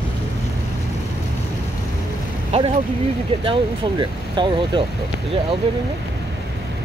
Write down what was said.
How the hell do you even get down from there? Tower Hotel. Is there an elevator in there?